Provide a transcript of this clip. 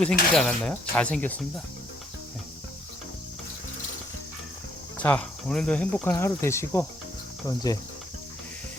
생기지 않았나요? 잘 생겼습니다. 네. 자, 오늘도 행복한 하루 되시고 또 이제.